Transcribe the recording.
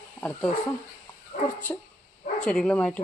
അടുത്ത ദിവസം കുറച്ച് ചെടികളുമായിട്ട്.